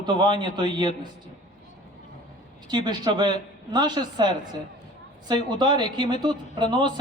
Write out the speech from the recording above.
Тої єдності. Хотів би, щоб наше серце, цей удар, який ми тут приносимо,